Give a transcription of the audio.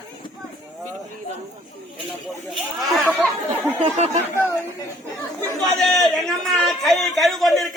இப்போது எங்க அம்மா கை கழுவி கொண்டிருக்க.